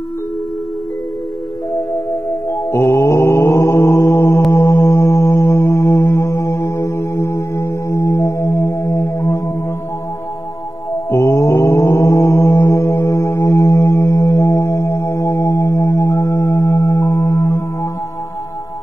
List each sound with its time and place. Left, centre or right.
2.5 s mantra: left
4.5 s music: left
11.1 s mantra: left
13.5 s music: left